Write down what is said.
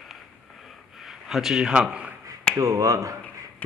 8時半。今日は。